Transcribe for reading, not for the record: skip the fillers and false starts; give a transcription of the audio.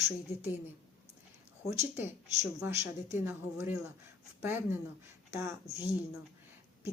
Дитини. Хочете, щоб ваша дитина говорила впевнено та вільно?